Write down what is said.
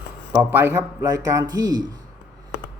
ต่อไปครับรายการที่